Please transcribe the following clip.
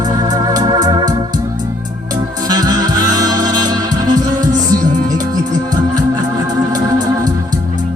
수가 몇 개야.